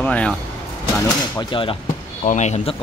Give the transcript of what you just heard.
Đúng rồi nào là nước này khỏi chơi rồi. Con này hình thức.